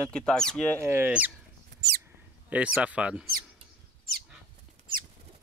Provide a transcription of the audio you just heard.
Que tá aqui é esse safado.